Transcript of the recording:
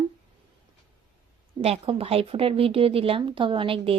দেখো ভাইফোঁটার ভিডিও দিলাম, তবে অনেক দেরি।